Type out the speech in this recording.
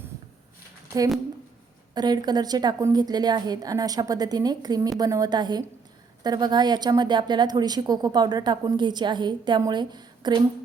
थेंब रेड कलरचे टाकून घेतलेले आहेत आणि अशा पद्धतीने क्रीम मी बनवत आहे. तर बघा, याच्यामध्ये आपल्याला थोडीशी कोको पावडर टाकून घ्यायची आहे, त्यामुळे क्रीम.